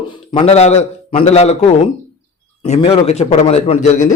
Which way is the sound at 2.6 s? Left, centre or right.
Left.